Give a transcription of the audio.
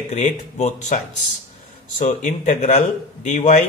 Integrate both sides. So integral dy